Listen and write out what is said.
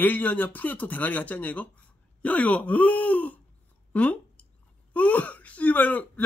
에일리언이야 프레데터 대가리 같지 않냐 이거? 야 이거 응? 씨발.